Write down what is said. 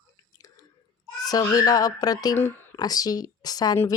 चवीला अप्रतिम अशी सँडविच.